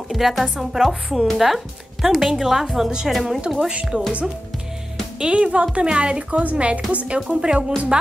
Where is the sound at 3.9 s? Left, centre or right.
Centre.